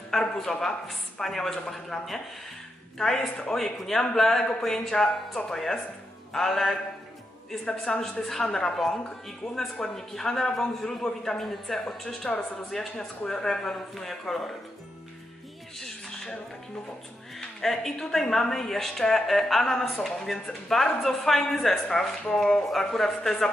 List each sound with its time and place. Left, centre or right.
0.1 s a man's voice: centre
15.8 s a sound: centre
17.6 s a man's voice: centre